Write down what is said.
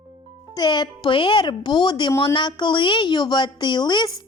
Тепер будемо наклеювати.